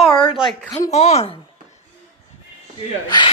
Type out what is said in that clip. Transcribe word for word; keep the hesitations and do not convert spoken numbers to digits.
Hard, like, come on. Yeah.